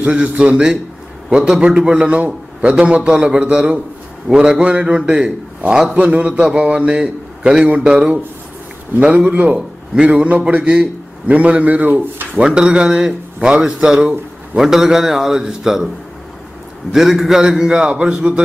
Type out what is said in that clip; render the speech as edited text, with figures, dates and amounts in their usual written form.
సూచిస్తుంది. కొత్త పెట్టుబడులను పెద్ద మొత్తాల్లో పెడతారు. ఓ రకమైనటువంటి ఆత్మ న్యూనతాభావాన్ని కలిగి ఉంటారు. నలుగురిలో మీరు ఉన్నప్పటికీ మిమ్మల్ని మీరు ఒంటరిగానే భావిస్తారు, ఒంటరిగానే ఆలోచిస్తారు. దీర్ఘకాలికంగా అపరిష్కృత.